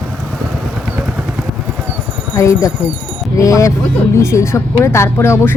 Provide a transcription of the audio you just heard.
আর এই দেখো RAB police এইসব করে তারপরে অবশ্যই।